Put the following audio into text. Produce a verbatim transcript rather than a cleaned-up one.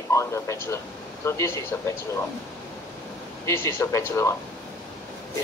On the bachelor. So this is a bachelor one. This is a bachelor one.